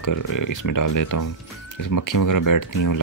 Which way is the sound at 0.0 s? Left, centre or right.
Left.